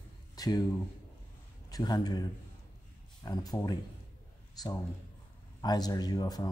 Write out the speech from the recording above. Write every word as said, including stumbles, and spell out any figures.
to two hundred and forty. So either you are from